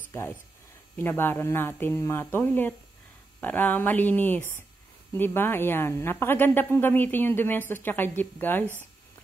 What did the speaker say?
Guys. Binabaran natin mga toilet para malinis. Di ba? Ayan. Napakaganda pong gamitin yung Domestos tsaka Jeep, guys.